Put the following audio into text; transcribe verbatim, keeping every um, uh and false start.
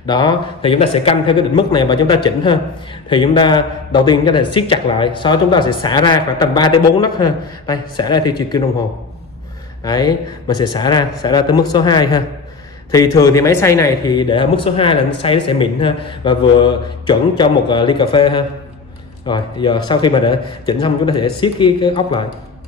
Đó, thì chúng ta sẽ canh theo cái định mức này và chúng ta chỉnh ha. Thì chúng ta đầu tiên chúng ta sẽ siết chặt lại, sau đó chúng ta sẽ xả ra khoảng tầm ba tới bốn nấc ha. Đây, xả ra theo chiều kim đồng hồ. Đấy, mình sẽ xả ra, xả ra tới mức số hai ha. Thì thường thì máy xay này thì để ở mức số hai là xay nó sẽ mịn ha, và vừa chuẩn cho một ly cà phê ha. Rồi, giờ sau khi mà đã chỉnh xong chúng ta sẽ siết cái, cái ốc lại.